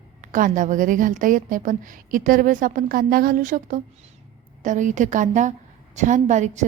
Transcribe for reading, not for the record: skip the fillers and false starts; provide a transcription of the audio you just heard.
कांदा वगैरे घालता येत नाही, पण इतर वेळेस आपण कांदा घालू शकतो. तर इथे कांदा छान बारीक.